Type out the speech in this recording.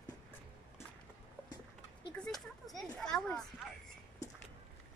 Because I saw those big flowers.